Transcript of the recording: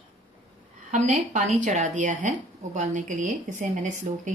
हमने पानी चढ़ा दिया है उबालने के लिए। इसे मैंने स्लो पे।